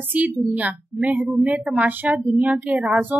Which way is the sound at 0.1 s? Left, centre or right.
Right.